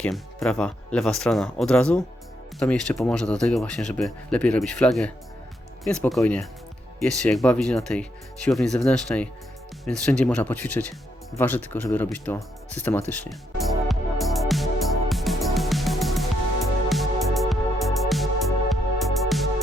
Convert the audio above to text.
Prawa, lewa strona od razu. To mi jeszcze pomoże do tego właśnie, żeby lepiej robić flagę. Więc spokojnie, jest się jak bawić na tej siłowni zewnętrznej, więc wszędzie można poćwiczyć. Ważne tylko, żeby robić to systematycznie.